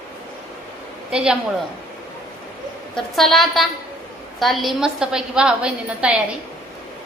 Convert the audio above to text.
त्याच्यामुळं. तर चला, आता चालली मस्तपैकी भावा बहिणीनं तयारी.